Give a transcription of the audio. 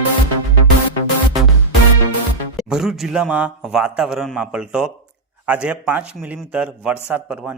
ભરૂચ જિલ્લામાં વાતાવરણમાં પલટો. આજે 5 મિલીમીટર વરસાદ પડવાની.